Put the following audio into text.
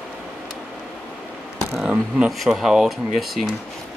Not sure how old, I'm guessing.